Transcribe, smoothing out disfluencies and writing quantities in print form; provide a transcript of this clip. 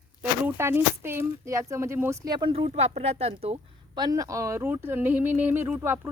तर रूट आणि स्टेम याचं म्हणजे मोस्टली आपण रूट वापरात आणतो, पण रूट नेहमी नेहमी रूट वापरू.